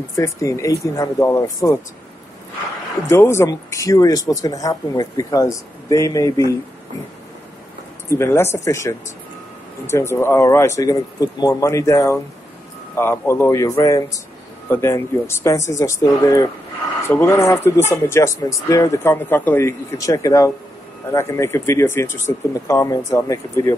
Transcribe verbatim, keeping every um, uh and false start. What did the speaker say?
Fifteen, eighteen hundred dollars a foot. Those I'm curious what's gonna happen with, because they may be even less efficient in terms of R O I. So you're gonna put more money down, um, or lower your rent, but then your expenses are still there. So we're gonna have to do some adjustments there. The condo calculator, you can check it out, and I can make a video if you're interested. Put in the comments. I'll make a video.